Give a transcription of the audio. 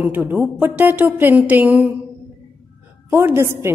To do potato printing. For this